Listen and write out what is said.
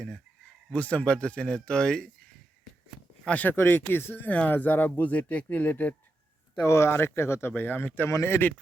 না, বুঝতে পারতেছি না। তো আশা করি কি যারা বুঝে টেক রিলেটেড। তো আরেকটা কথা ভাই, আমি তেমন এডিট।